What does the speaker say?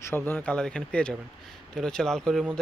সব ধরনের কালার এখানে পেয়ে যাবেন। তো এটা হচ্ছে লাল খড়ির মধ্যে।